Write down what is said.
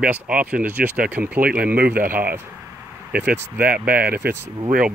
Best option is just to completely move that hive. If it's that bad, if it's real.